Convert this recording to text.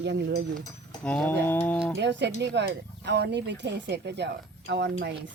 ยังเหลืออยู่ อ๋อ เดี๋ยวเสร็จนี่ก็เอาอันนี้ไปเทเสร็จก็จะเอาอันใหม่